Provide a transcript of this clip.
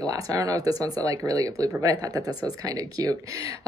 The last one, I don't know if this one's like really a blooper, but I thought that this was kind of cute.